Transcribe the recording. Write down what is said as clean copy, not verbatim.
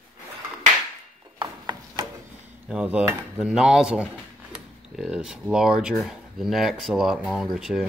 Now the nozzle is larger, the neck's a lot longer too.